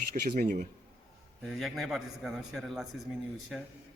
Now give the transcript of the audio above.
Troszeczkę się zmieniły. Jak najbardziej zgadzam się, relacje zmieniły się.